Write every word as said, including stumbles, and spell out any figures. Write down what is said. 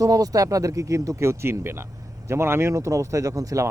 অবস্থায় আপনাদেরকে কিন্তু কেউ চিনবে না। যেমন আমিও নতুন অবস্থায় যখন ছিলাম।